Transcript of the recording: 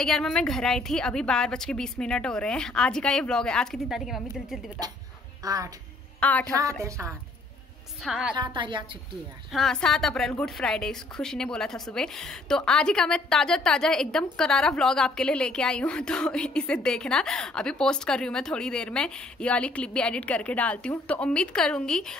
यार मैं घर आई थी, अभी 12:20 हो रहे हैं। आज का ये व्लॉग है। आज कितनी तारीख है मम्मी, जल्दी जल्दी बता। 8। 8 7 है, 7। 7। 7 तारीख आज छुट्टी है। हाँ, 7 अप्रैल, गुड फ्राइडे, खुशी ने बोला था सुबह। तो आज ही का मैं ताज़ा ताज़ा एकदम करारा व्लॉग आपके लिए लेके आई हूँ, तो इसे देखना। अभी पोस्ट कर रही हूँ मैं थोड़ी देर में, ये वाली क्लिप भी एडिट करके डालती हूँ। तो उम्मीद करूँगी।